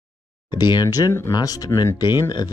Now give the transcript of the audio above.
The engine must maintain